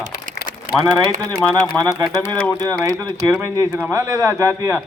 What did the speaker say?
మన రైతుని మన గడ్డ మీద పుట్టిన రైతుని చైర్మన్ చేసినామా లేదా జాతీయ?